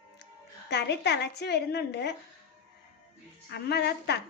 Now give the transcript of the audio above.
കറി തിളച്ച് വരുന്നുണ്ട്. അമ്മ അതാ.